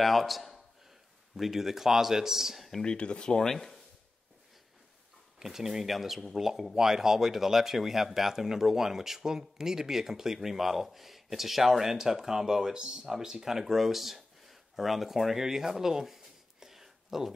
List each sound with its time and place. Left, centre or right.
0.0 s a man's voice: centre
2.8 s speech: left
3.5 s speech: centre
5.4 s speech: centre